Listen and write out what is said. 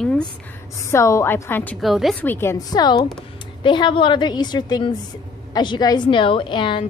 So I plan to go this weekend. So they have a lot of their Easter things, as you guys know, and